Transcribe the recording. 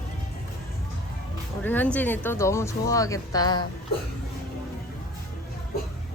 우리 현진이 또 너무 좋아하겠다.